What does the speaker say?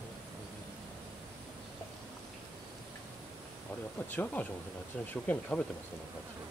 あれやっぱり違うかもしれませんね。あっちの一生懸命食べてますね、なんか。